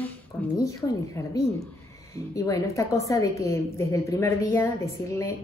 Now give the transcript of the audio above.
con mi hijo en el jardín. Y bueno, esta cosa de que desde el primer día decirle,